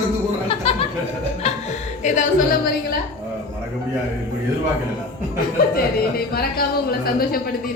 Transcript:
ஏதாவது சொல்ல போறீங்களா? மறக்க முடியாது, இப்படி எதிர்பார்க்கல. சரி, இன்னைக்கு மறக்காம உங்களை சந்தோஷப்படுத்தி.